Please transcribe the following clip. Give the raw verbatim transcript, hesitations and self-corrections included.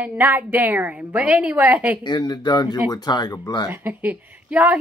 Not Darren. But anyway. In the dungeon with Tiger Black. Y'all.